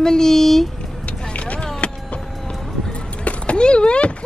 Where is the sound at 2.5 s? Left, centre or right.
Centre.